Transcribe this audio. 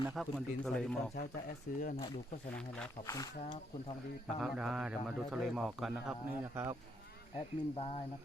นะครับ คุณ มาดูทะเลหมอก เช้าจะแอดซื้อนะฮะดูโฆษณาให้แล้วขอบคุณครับ คุณทองดี นะครับได้เดี๋ยวมาดูทะเลหมอกกันนะครับนี่นะครับ แอดมินบายนะ